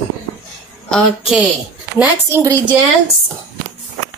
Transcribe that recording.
Okay. Next ingredients.